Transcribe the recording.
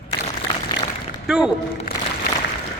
2.